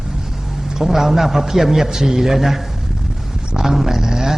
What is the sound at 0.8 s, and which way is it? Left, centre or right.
A man's voice, centre.